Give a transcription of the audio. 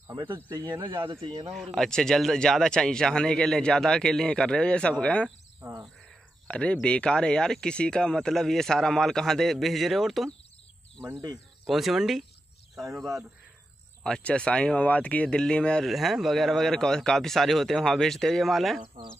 हमें तो चाहिए ना, ज़्यादा चाहिए ना। और अच्छा, जल्द ज़्यादा चाहने के लिए, ज़्यादा के लिए कर रहे हो ये सब? हाँ। हाँ। अरे बेकार है यार, किसी का मतलब ये सारा माल कहाँ दे भेज रहे हो और तुम? मंडी। कौन सी मंडी? साहिबाबाद। अच्छा, साहिबाबाद की ये दिल्ली में हैं वगैरह वगैरह काफ़ी सारे होते हैं, वहाँ भेजते हो ये माल है? हाँ।